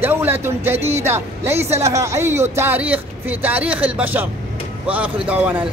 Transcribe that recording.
دولة جديدة ليس لها أي تاريخ في تاريخ البشر. وآخر دعوانا.